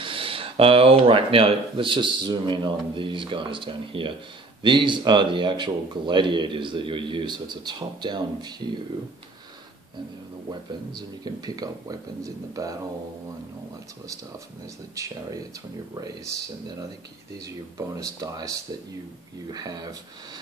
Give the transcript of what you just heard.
All right, now let's just zoom in on these guys down here. These are the actual gladiators that you'll use. So it's a top-down view, and there are the weapons, and you can pick up weapons in the battle and all that sort of stuff. And there's the chariots when you race, and then I think these are your bonus dice that you have.